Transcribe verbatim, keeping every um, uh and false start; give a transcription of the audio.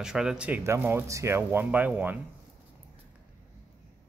Try to take them out here one by one.